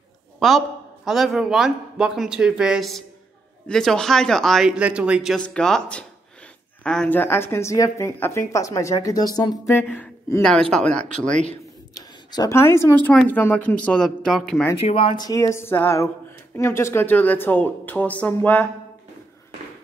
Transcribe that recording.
Well, hello everyone, welcome to this little hideout I literally just got. And as you can see, I think that's my jacket or something. No, it's that one actually. So apparently someone's trying to film like some sort of documentary around here, so I think I'm just going to do a little tour somewhere.